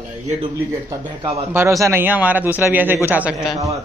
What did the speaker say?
ये डुप्लीकेट था, बहकावा। भरोसा नहीं है हमारा, दूसरा भी ऐसे कुछ आ सकता है।